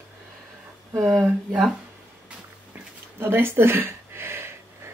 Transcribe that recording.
Ja, dat is het.